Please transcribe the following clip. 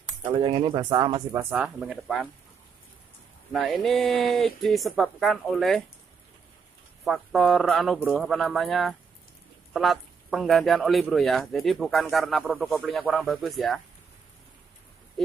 Kalau yang ini basah, masih basah bagian depan. Nah, ini disebabkan oleh faktor anu bro, apa namanya, telat penggantian oli bro ya. Jadi bukan karena produk koplingnya kurang bagus ya.